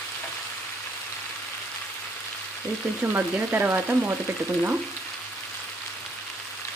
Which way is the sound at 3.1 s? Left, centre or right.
Right.